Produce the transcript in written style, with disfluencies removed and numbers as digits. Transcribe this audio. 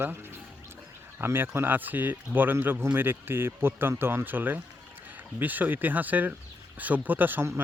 আমি এখন আছি বরেন্দ্রভূমির একটি প্রত্যন্ত অঞ্চলে। বিশ্ব ইতিহাসের সভ্যতা।